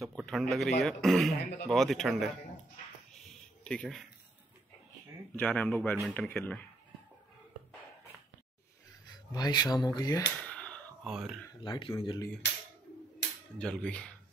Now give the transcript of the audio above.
सबको ठंड लग रही है, बहुत ही ठंड है। ठीक है, जा रहे हैं हम लोग बैडमिंटन खेलने। भाई शाम हो गई है और लाइट क्यों नहीं जल रही है? जल गई।